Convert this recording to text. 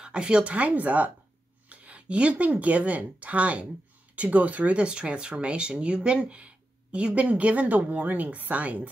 I feel time's up. You've been given time to go through this transformation. You've been given the warning signs.